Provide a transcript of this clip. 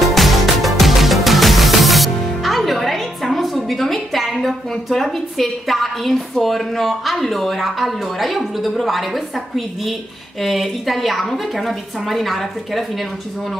Allora, iniziamo subito mettendo appunto la pizzetta in forno. Allora, io ho voluto provare questa qui di Italiamo perché è una pizza marinara, perché alla fine non ci sono